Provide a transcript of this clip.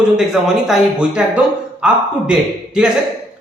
পর্যন্ত এক্সাম হয়নি, তাই এই বইটা একদম up to date, ঠিক আছে।